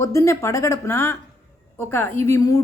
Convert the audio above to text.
పొద్దున్నే పడగడుపున ఒక ఇవి 3.